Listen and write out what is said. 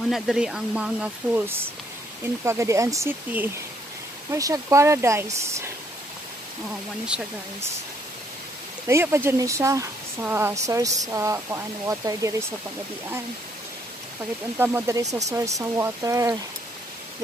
Muna diri ang mga falls in Pagadian City. May siya paradise. Oh, mo ni siya, guys. Layo pa dyan ni siya sa source sa kuan water diri sa Pagadian. Pakitunta mo diri sa source sa water.